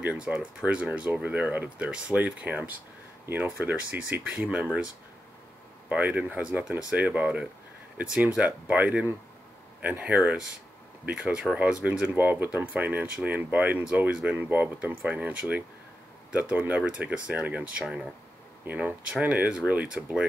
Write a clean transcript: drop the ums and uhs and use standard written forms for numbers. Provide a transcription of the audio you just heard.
Out of prisoners over there, out of their slave camps, you know, for their CCP members. Biden has nothing to say about it. It seems that Biden and Harris, because her husband's involved with them financially and Biden's always been involved with them financially, that they'll never take a stand against China. You know, China is really to blame.